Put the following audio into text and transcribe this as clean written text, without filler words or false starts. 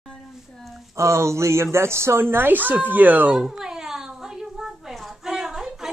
Oh, Liam, that's so nice of you. Whale. Oh, you love whale. I like it.